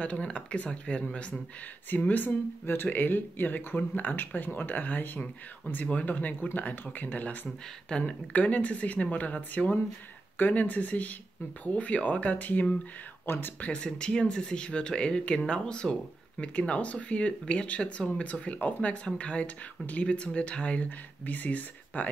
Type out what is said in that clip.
Abgesagt werden müssen. Sie müssen virtuell Ihre Kunden ansprechen und erreichen und Sie wollen doch einen guten Eindruck hinterlassen. Dann gönnen Sie sich eine Moderation, gönnen Sie sich ein Profi-Orga-Team und präsentieren Sie sich virtuell genauso, mit genauso viel Wertschätzung, mit so viel Aufmerksamkeit und Liebe zum Detail, wie Sie es bei